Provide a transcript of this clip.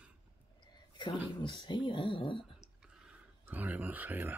Can't even see that. Can't even see that.